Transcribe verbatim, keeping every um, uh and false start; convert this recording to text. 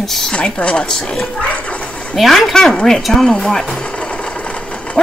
Sniper, let's see. I mean, I'm kind of rich. I don't know why.